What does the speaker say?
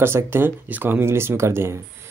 कर सकते हैं। इसको हम इंग्लिश में कर दिए हैं।